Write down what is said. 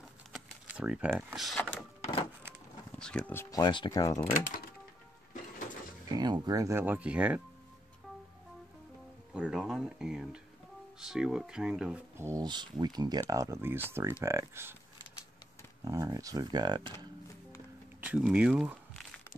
3 packs. Let's get this plastic out of the way. And we'll grab that lucky hat, put it on, and see what kind of pulls we can get out of these 3 packs. Alright, so we've got 2 Mew.